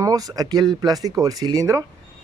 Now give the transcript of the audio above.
Aquí el plástico o el cilindro.